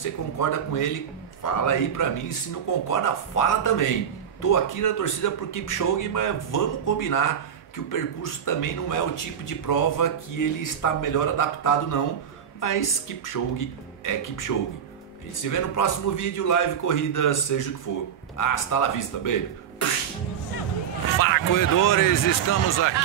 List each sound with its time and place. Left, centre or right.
0.4 s a man's voice: left
15.5 s a man's voice: left
21.2 s a man's voice: left